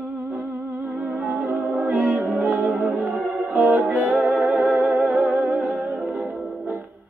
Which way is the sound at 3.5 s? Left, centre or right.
Right.